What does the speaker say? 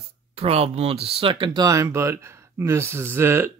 Problem the second time, but this is it.